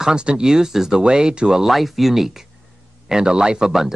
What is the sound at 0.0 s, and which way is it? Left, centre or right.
Speech, centre.